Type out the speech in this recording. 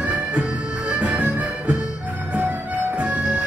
(no speech)